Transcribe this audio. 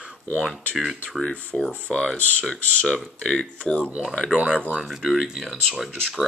1, 2, 3, 4, 5, 6, 7, 8, forward 1. I don't have room to do it again, so I just grab.